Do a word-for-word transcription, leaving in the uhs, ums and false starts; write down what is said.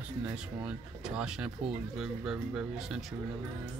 That's the next one. Dry shampoo is very, very, very essential, you know what I'm saying?